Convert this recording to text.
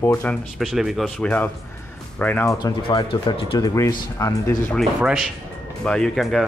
Important, especially because we have right now 25 to 32 degrees, and this is really fresh, but you can get